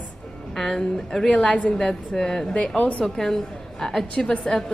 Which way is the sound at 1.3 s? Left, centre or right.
Left.